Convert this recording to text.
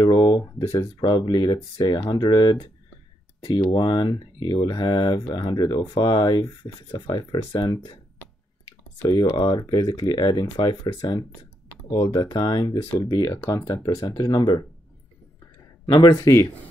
This is probably, let's say, 100. T1, you will have 105 if it's a 5%. So you are basically adding 5% all the time. This will be a constant percentage number. Number three,